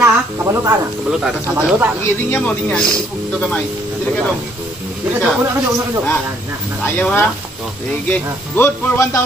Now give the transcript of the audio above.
Ha, kabalo ta na. Kabalo ta. Kabalo ta. Sige, linya mo, linya. Ito gamay. Dire ka dong. Dili ka una ka una ka. Ah, ayaw ha. Sige. Good for 1,000.